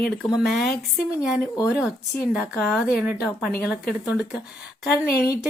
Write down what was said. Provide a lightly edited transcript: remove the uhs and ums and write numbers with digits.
എടുക്കുമ്പോൾ മാക്സിമം ഞാൻ ഓരോ ഒച്ച ഉണ്ടാക്കാതെയാണ് കേട്ടോ പണികളൊക്കെ എടുത്തോണ്ടിരിക്കുക. കാരണം എണീറ്റ.